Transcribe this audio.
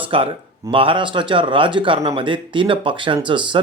नमस्कार. महाराष्ट्राच्या राजकारणामध्ये तीन पक्षांचं.